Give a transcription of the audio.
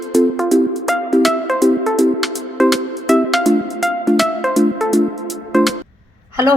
Hello.